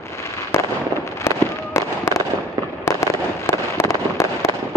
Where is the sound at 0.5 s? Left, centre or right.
Left.